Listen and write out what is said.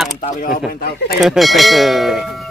Mental ya mental tempe.